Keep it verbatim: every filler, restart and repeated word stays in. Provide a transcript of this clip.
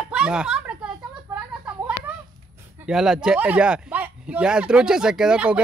Pues, hombre, que le estamos esperando a esta mujer, ¿ve? Ya la che, ya, ya el trucha se quedó con